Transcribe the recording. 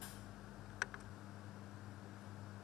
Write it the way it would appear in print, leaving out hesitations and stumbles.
(no speech)